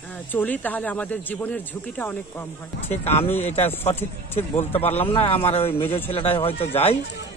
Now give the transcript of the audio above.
চলি তাহলে আমাদের জীবনের ঝুঁকিটা অনেক কম হয়। ঠিক আমি এটা সঠিক ঠিক বলতে পারলাম না, আমার ওই মেজো ছেলেটাই হয়তো যায়।